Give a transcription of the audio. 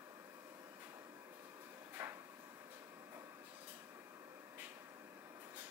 (no speech)